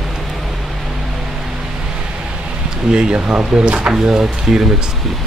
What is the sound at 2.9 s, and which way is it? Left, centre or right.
Speech, right.